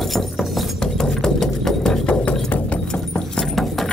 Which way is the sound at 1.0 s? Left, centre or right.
Centre.